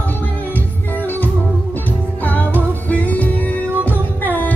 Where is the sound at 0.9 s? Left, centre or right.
Left.